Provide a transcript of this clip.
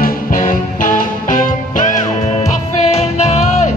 I feel nice.